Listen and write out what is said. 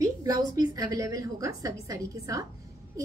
Blouse piece available होगा सभी साड़ी के साथ।